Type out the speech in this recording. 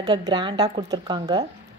கிராண்டாக கொடுத்துருக்காங்க.